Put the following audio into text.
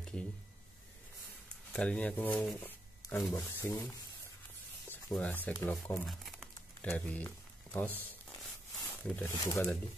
Lagi. Kali ini aku mau unboxing sebuah Cyclocom dari KOS. Ini udah dibuka tadi.